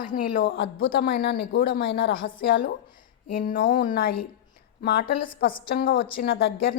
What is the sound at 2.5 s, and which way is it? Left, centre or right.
Speech, left.